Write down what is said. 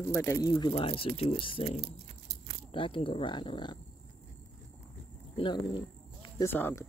Let that Youveelizer do its thing. But I can go riding around. You know what I mean? It's all good.